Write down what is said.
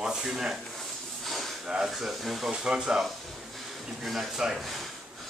Watch your neck. That's it. Move those hooks out. Keep your neck tight.